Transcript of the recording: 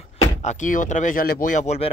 Aquí otra vez ya les voy a volver.